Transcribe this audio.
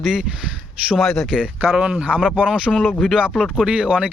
যদি সময় থাকে, কারণ আমরা পরামর্শমূলক ভিডিও আপলোড করি, অনেক।